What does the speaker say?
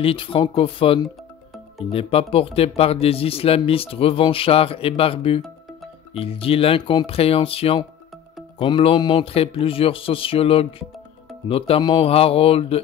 Élite francophone. Il n'est pas porté par des islamistes revanchards et barbus. Il dit l'incompréhension, comme l'ont montré plusieurs sociologues, notamment Harold